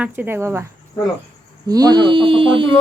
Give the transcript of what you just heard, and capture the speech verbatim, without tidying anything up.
হাঁটছে দেখ বাবা। চলো। ই।